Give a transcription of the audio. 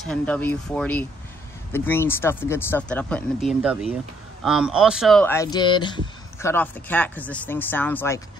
10W40, the green stuff, the good stuff that I put in the BMW. Also, I did cut off the cat because this thing sounds like